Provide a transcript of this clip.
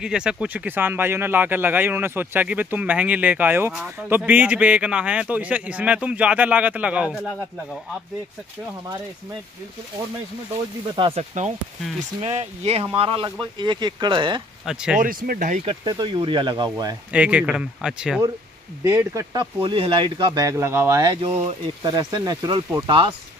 कि जैसे कुछ किसान भाइयों ने ला कर लगाई, उन्होंने सोचा कि भाई तुम महंगी लेकर आए हो, तो बीज बेचना है तो इसे इसमें तुम ज्यादा लागत लगाओ। ज्यादा लागत लगाओ। आप देख सकते हो हमारे इसमें बिल्कुल, और मैं इसमें डोज भी बता सकता हूँ। इसमें ये हमारा लगभग 1 एकड़ है। अच्छा। और इसमें 2.5 कट्टे तो यूरिया लगा हुआ है 1 एकड़ में। अच्छा। और 1.5 कट्टा पॉलीहेलाइड का बैग लगा हुआ है, जो एक तरह से नेचुरल पोटास।